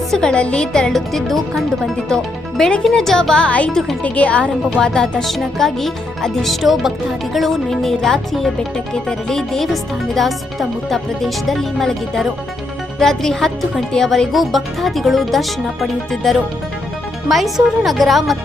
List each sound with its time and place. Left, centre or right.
0.1 s speech: centre
0.9 s music: centre
2.0 s speech: centre
3.3 s a woman's voice: left
4.8 s music: centre
13.0 s speech: centre
13.9 s music: centre